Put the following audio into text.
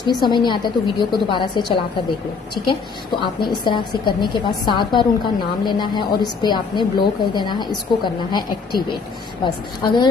भी समझ नहीं आता तो वीडियो को दोबारा से चला कर देख लो, ठीक है। तो आपने इस तरह से करने के बाद 7 बार उनका नाम लेना है और इस पर आपने ब्लो कर देना है, इसको करना है एक्टिवेट। बस अगर।